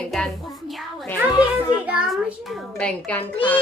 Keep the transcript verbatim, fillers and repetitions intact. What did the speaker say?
งกันแบ่ง เอาพี่เอาสีดำไม่ใช่เหรอ แบ่งกันค่ะ